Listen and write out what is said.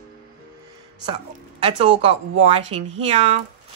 So it's all got white in here.